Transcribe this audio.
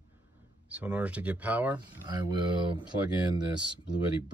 So in order to get power, I will plug in this Bluetti